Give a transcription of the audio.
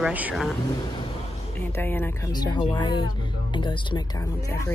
Restaurant. Aunt Diana comes to Hawaii and goes to McDonald's every